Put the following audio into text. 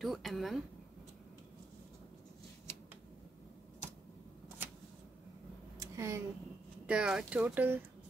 mm, and the total